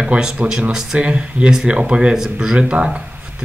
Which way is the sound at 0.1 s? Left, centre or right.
Centre.